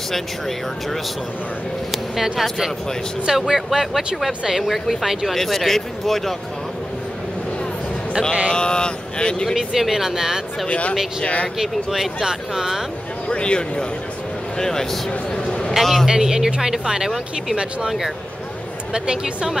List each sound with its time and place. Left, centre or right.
3.3 s speech: centre
8.5 s speech: left
9.6 s speech: centre
10.7 s speech: left
11.5 s speech: centre
13.3 s speech: left
14.6 s a man's voice: centre
15.3 s a sound: left
15.7 s a man's voice: centre
16.1 s speech: centre
18.9 s a woman's voice: right